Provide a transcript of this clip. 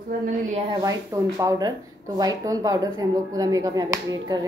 उसके बाद मैंने लिया है white tone powder. तो white tone powder से हम लोग पूरा मेकअप यहाँ पे क्रिएट कर रहे हैं।